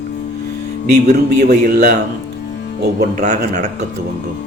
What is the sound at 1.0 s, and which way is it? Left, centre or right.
Speech, right.